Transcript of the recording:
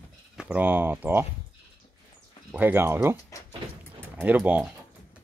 Pronto, ó. Borregão, viu? Carneiro bom.